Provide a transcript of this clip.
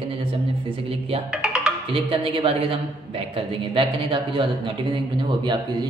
जैसे हमने फिर से क्लिक किया, क्लिक करने के बाद हम बैक कर देंगे। बैक करने के बाद आपकी जो नोटिफिकेशन रिंगटोन है वो भी आपकी।